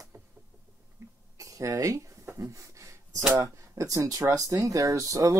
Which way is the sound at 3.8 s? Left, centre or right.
Right.